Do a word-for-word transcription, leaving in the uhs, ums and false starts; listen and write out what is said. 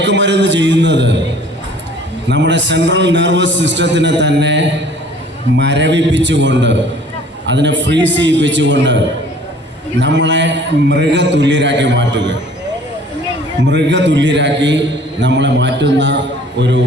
മയക്കുമരുന്ന് ചെയ്യുന്നത് നമ്മുടെ സെൻട്രൽ നെർവസ് സിസ്റ്റത്തിനെ തന്നെ മരവിപ്പിച്ചുകൊണ്ട്, അതിനെ ഫ്രീസ് ചെയ്യിപ്പിച്ചുകൊണ്ട് നമ്മളെ മൃഗതുല്യരാക്കി മാറ്റുക. മൃഗതുല്യരാക്കി നമ്മളെ മാറ്റുന്ന ഒരു.